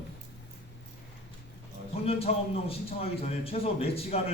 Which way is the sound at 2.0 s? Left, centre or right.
Left.